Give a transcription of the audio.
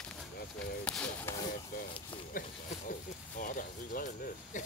That's where they shut my ass down too. I was like, oh, I got to relearn this.